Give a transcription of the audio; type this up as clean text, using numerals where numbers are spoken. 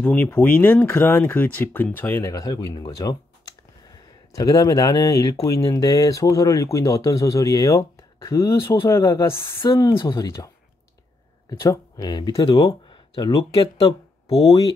지붕이 보이는 그러한 그 집 근처에 내가 살고 있는 거죠. 자, 그 다음에 나는 읽고 있는데, 소설을 읽고 있는데 어떤 소설이에요? 그 소설가가 쓴 소설이죠. 그쵸? 예, 밑에도 자, look at the boy.